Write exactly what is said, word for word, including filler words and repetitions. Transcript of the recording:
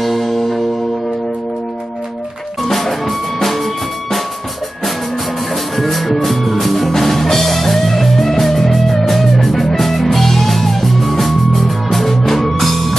(no speech)